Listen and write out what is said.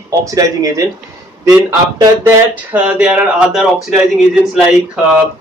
Oxidizing agent. Then after that there are other oxidizing agents like